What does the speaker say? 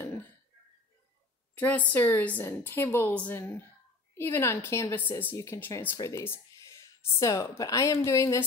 And dressers and tables and even on canvases you can transfer these. So, but I am doing this.